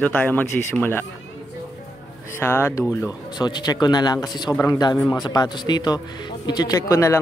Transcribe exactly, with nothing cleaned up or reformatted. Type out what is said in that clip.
Dito tayo magsisimula sa dulo. So, check ko na lang kasi sobrang dami mga sapatos dito. I-check ko na lang.